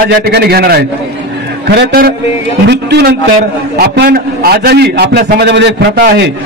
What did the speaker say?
आज या ठिकाणी घेणार आहेत. खरं तर मृत्यूनंतर आपण आजही आपल्या समाजामध्ये एक प्रथा आहे.